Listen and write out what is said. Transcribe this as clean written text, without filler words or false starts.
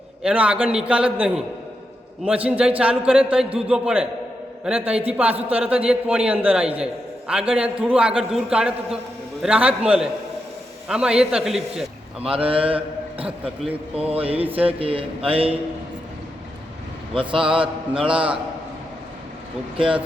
એનો આગળ નિકાલ જ નહીં. મશીન જઈ ચાલુ કરે ત્યાં જ ધૂધો પડે અને ત્યાંથી પાછું તરત જ એ જ પાણી અંદર આવી જાય. આગળ એને થોડું આગળ દૂર કાઢે તો રાહત મળે. આમાં એ તકલીફ છે. અમારે તકલીફ તો એવી છે કે અહીં વસાહત નળા મુખ્ય.